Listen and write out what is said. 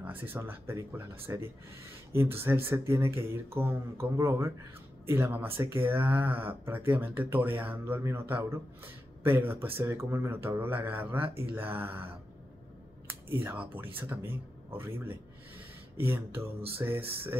Así son las películas, las series. Y entonces él se tiene que ir con Grover y la mamá se queda prácticamente toreando al Minotauro, pero después se ve como el Minotauro la agarra y la vaporiza también, horrible. Y entonces